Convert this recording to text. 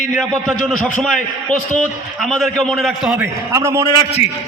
নিরাপত্তার জন্য সবসময় প্রস্তুত, আমাদেরকেও মনে রাখতে হবে। আমরা মনে রাখছি।